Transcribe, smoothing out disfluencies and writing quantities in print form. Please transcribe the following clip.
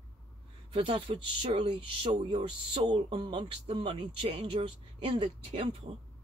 For that would surely show your soul amongst the money changers in the temple.